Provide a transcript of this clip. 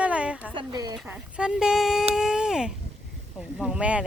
อะไรคะ ซันเดย์ค่ะ ซันเดย์โอ้มองแม่เลย